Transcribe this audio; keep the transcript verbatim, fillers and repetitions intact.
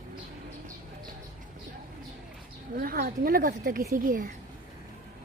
मैं हाथ नहीं लगा सकता, किसी की है।